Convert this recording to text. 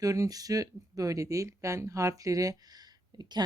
Görüntüsü böyle değil. Ben harfleri